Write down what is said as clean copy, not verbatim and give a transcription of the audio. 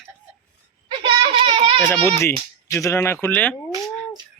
এটা বুদ্ধি, জুতোটা না খুললে।